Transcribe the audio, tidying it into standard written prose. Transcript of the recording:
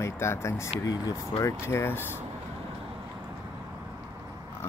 May Tatang Cirilo Fuertes.